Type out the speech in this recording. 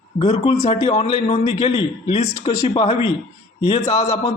घरकुलसाठी online नोंदणी केली, list कशी पाहावी, हेच आज आपण.